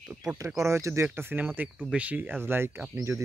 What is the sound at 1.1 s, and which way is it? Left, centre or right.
Speech, right.